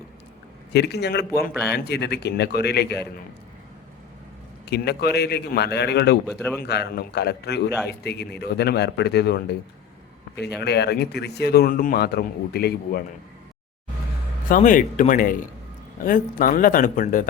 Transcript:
ശരിക്കും ഞങ്ങൾ പോകാൻ പ്ലാൻ ചെയ്തത് കിന്നക്കോരയിലേക്കായിരുന്നു. കിന്നക്കോരയിലേക്ക് മലയാളികളുടെ ഉപദ്രവം കാരണം കലക്ടർ ഒരാഴ്ചത്തേക്ക് നിരോധനം ഏർപ്പെടുത്തിയതുകൊണ്ട് പിന്നെ ഞങ്ങൾ ഇറങ്ങി തിരിച്ചതുകൊണ്ടും മാത്രം ഊട്ടിയിലേക്ക് പോവാണ്. സമയം 8 മണിയായി. അങ്ങനെ നല്ല തണുപ്പുണ്ട്.